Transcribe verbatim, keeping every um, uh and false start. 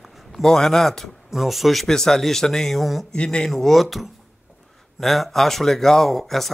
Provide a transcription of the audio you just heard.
Bom, Renato, não sou especialista nenhum e nem no outro, né? Acho legal essa